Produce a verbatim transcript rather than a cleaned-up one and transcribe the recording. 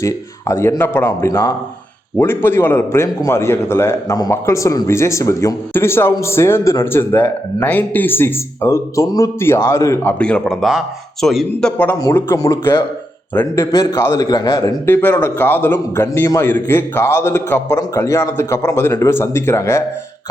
அது என்ன படம் அப்படின்னா, ஒளிப்பதிவாளர் பிரேம்குமார் இயக்கத்தில் நம்ம மக்கள் செல்வன் விஜய் சேதுபதியும் த்ரிஷாவும் சேர்ந்து நடிச்சிருந்த நைன்டி சிக்ஸ், அதாவது தொண்ணூற்றி ஆறு அப்படிங்கிற படம் தான். ஸோ இந்த படம் முழுக்க முழுக்க ரெண்டு பேர் காதலிக்கிறாங்க. ரெண்டு பேரோட காதலும் கண்ணியமாக இருக்குது. காதலுக்கு அப்புறம், கல்யாணத்துக்கு அப்புறம் பார்த்தீங்கன்னா ரெண்டு பேர் சந்திக்கிறாங்க.